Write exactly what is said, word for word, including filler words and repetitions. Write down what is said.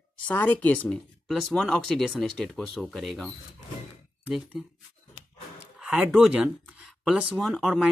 सारे केस में plus one oxidation state को शो करेगा। देखते हैं hydrogen plus one और।